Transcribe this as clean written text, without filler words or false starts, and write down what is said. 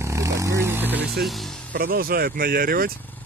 Итак, мы видим, как Алексей продолжает наяривать.